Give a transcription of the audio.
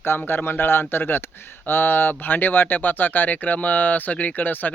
कामगार मंडळाअंतर्गत भांडे वाटपाचा कार्यक्रम सगळीकडं.